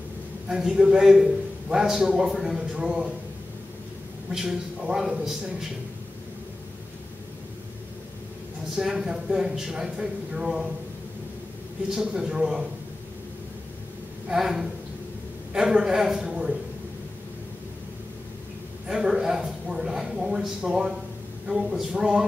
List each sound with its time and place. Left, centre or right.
0.5 s a man's voice: centre
4.3 s a man's voice: centre
8.7 s a man's voice: centre
11.9 s a man's voice: centre
14.2 s a man's voice: centre
18.9 s a man's voice: centre